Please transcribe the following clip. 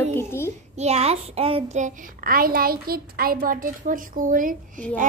Kitty. Yes, and I like it. I bought it for school. Yeah.